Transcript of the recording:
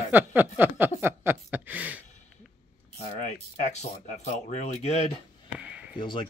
All right, excellent. That felt really good. Feels like